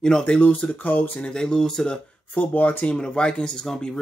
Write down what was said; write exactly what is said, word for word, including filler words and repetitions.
You know, if they lose to the Colts and if they lose to the football team and the Vikings, it's gonna be real.